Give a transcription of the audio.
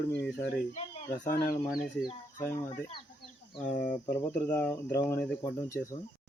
మేము ఈసారి రసాయనాలు మానేసి కషాయం అదే ఫలపత్ర ద్రవం అనేది కొట్టడం చేసాం.